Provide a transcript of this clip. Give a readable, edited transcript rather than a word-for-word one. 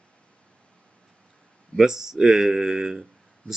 بس.